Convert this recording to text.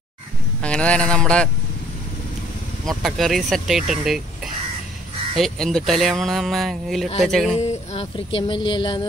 അങ്ങനെ തന്നെ നമ്മുടെ മുട്ടക്കറി സെറ്റായിട്ടുണ്ട്. എന്തിട്ടല്ലേ നമ്മ ഇതിലിട്ട് വെച്ചേക്കണേ? ആഫ്രിക്കൻ മല്ലിയില.